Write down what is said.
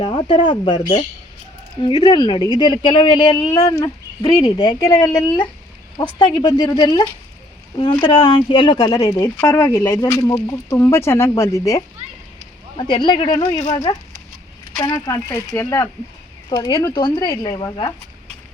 ಆ ಥರ ಆಗಬಾರ್ದು. ಇದರಲ್ಲಿ ನೋಡಿ, ಇದೆಲ್ಲ ಕೆಲವು ಎಲೆ ಎಲ್ಲ ಗ್ರೀನ್ ಇದೆ, ಕೆಲವೆಲ್ಲೆಲ್ಲ ಹೊಸ್ದಾಗಿ ಬಂದಿರೋದೆಲ್ಲ ಒಂಥರ ಯೆಲ್ಲೋ ಕಲರ್ ಇದೆ. ಇದು ಪರವಾಗಿಲ್ಲ, ಇದರಲ್ಲಿ ಮೊಗ್ಗು ತುಂಬ ಚೆನ್ನಾಗಿ ಬಂದಿದೆ. ಮತ್ತು ಎಲ್ಲ ಗಿಡನೂ ಇವಾಗ ಚೆನ್ನಾಗಿ ಕಾಣ್ತಾ ಇತ್ತು, ಎಲ್ಲ ಏನು ತೊಂದರೆ ಇಲ್ಲ ಇವಾಗ.